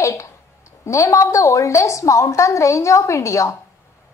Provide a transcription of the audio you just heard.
8. Name of the oldest mountain range of India.